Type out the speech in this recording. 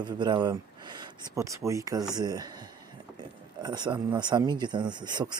Wybrałem spod słoika z ananasami, gdzie ten sok.